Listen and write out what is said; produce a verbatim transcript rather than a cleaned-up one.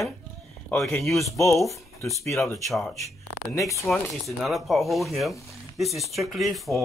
Or you can use both to speed up the charge. The next one is another porthole here. This is strictly for